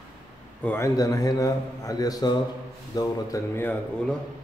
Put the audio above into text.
وعندنا هنا على اليسار دورة المياه الأولى.